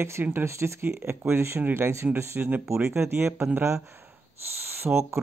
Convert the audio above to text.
Industries की acquisition Reliance industries ने पूरी कर दी है। 1500।